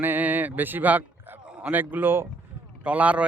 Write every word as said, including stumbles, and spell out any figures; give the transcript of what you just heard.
মানে বেশিরভাগ অনেকগুলো ট্রলার।